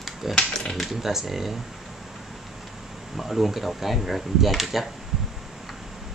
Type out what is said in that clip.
Ok, thì chúng ta sẽ mở luôn cái đầu cái này ra kiểm tra cho chắc.